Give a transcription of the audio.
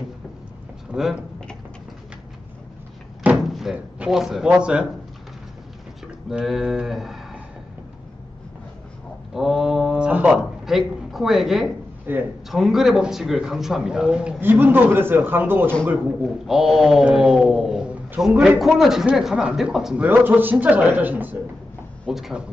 저는 네, 뽑았어요. 뽑았어요? 네. 3번. 백호에게 예. 정글의 법칙을 강추합니다. 이분도 그랬어요. 강동호 정글 go go. 정글 백호는 제 생각에 가면 안 될 것 같은데. 왜요? 저 진짜 잘할 자신 있어요. 어떻게 할 거예요?